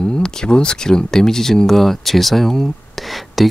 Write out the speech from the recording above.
기본 스킬은 데미지 증가, 재사용,